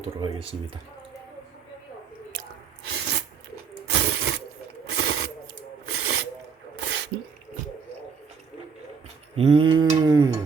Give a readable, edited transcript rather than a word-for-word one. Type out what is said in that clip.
보도록 하겠습니다.